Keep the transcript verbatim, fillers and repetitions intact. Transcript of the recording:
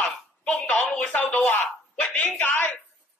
工黨會收到話，喂，點解？